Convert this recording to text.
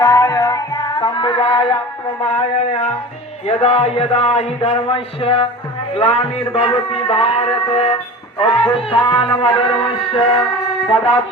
সম্ভবায় আত্মমায়া। যদা যদা হি ধর্মস্য গ্লানির্ভবতি Bharat, অভ্যুত্থানমধর্মস্য তদা।